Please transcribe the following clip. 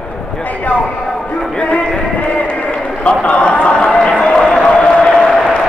バッターは3番。